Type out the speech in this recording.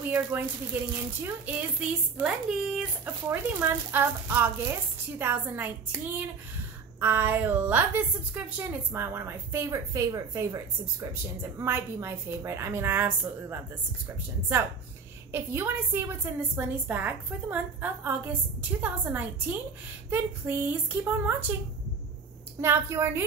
We are going to be getting into is the Splendies for the month of August 2019. I love this subscription. It's one of my favorite, favorite, favorite subscriptions. It might be my favorite. I mean, I absolutely love this subscription. So if you want to see what's in the Splendies bag for the month of August 2019, then please keep on watching. Now, if you are new